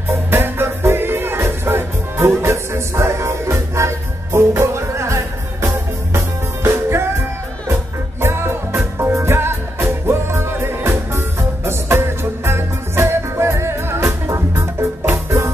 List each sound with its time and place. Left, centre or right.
0.3 s music: right